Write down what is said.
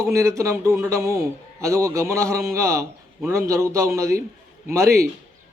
నీరెత్తనట్టు ఉండడము అది ఒక గమనార్హంగా ఉండడం జరుగుతూ ఉన్నది. మరి.